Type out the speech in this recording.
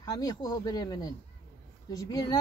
Hemî xwih û birê min in. Tu ji bîr.